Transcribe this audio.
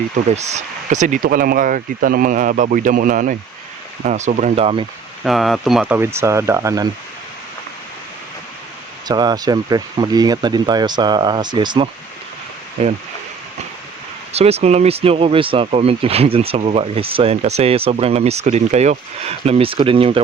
Dito guys. Kasi dito ka lang makakakita ng mga baboy damo na ano eh. Na sobrang dami na tumatawid sa daanan. Tsaka syempre, mag-iingat na din tayo sa ahas guys, no. Ayun. So guys, kung na-miss nyo ko guys, comment nyo lang dyan sa baba guys. Ayan, kasi sobrang na-miss ko din kayo. Na-miss ko din yung